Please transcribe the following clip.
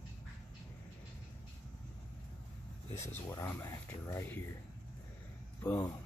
This is what I'm after right here. Boom.